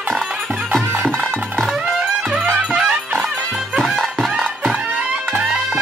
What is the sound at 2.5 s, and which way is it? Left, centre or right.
Music, centre.